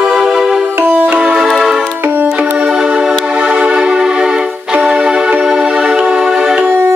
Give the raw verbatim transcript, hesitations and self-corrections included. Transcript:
(no speech)